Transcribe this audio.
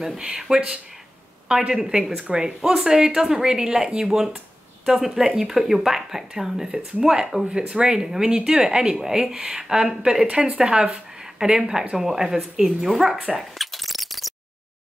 Which I didn't think was great. Also, doesn't really let you put your backpack down if it's wet or if it's raining. I mean, you do it anyway, but it tends to have an impact on whatever's in your rucksack.